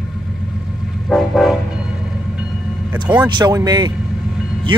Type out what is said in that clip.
It's horn showing me. You